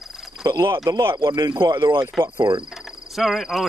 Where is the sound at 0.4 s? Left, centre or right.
Right.